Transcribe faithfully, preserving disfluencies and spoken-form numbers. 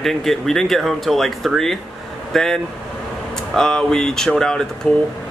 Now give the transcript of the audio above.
Didn't get we didn't get home till like three. Then uh, we chilled out at the pool.